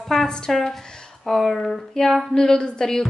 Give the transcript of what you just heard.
Pasta or noodles that you